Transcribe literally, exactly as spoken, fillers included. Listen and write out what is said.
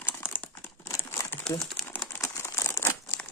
Okay.